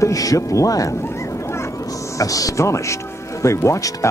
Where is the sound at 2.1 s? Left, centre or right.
Left.